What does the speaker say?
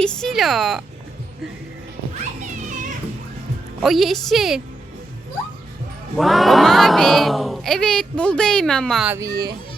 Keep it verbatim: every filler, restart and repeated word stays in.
Yeşil o. O yeşil. O mavi. Evet, buldu Eymen maviyi.